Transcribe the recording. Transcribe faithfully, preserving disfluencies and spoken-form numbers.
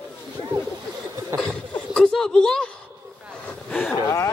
Коза була?